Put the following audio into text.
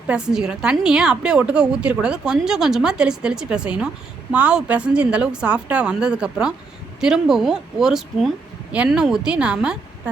பிசைஞ்சிக்கிறோம். தண்ணியை அப்படியே ஒட்டுக்கா ஊற்றிடக்கூடாது, கொஞ்சம் கொஞ்சமாக தெளித்து தெளித்து பிசையணும். மாவு பிசைஞ்சு இந்த அளவுக்கு சாஃப்டாக வந்ததுக்கப்புறம் திரும்பவும் ஒரு ஸ்பூன் எண்ணெய் ஊற்றி நாம்.